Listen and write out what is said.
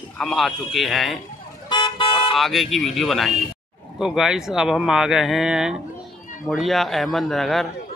हम आ चुके हैं और आगे की वीडियो बनाएंगे। तो गाइस अब हम आ गए हैं मुड़िया अहमदनगर।